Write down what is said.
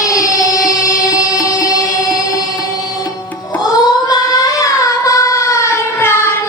ও মা আমার।